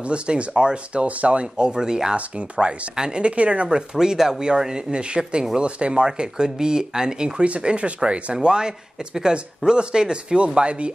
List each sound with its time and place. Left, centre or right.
0.0 s speech: right
1.0 s speech: right; by 2.1 s centre
2.1 s speech: right
3.6 s speech: centre